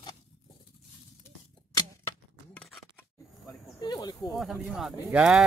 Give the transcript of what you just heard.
Oh, sambil habis. Guys.